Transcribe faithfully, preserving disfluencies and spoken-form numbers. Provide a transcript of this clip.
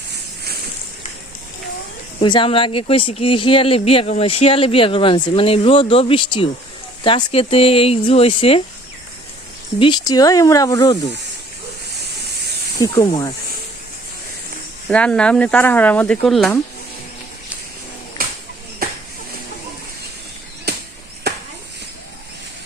ওই যে আমরা আগে কইছি কি শিয়ালে বিয়া করবো, শিয়ালে বিয়া করবো আনছি, মানে রোদও বৃষ্টিও। তো আজকে তো এই যে হয়েছে বৃষ্টিও, এমন আবার রোদও, কি কম আর। রান্না এমনি তাড়াহুড়ার মধ্যে করলাম।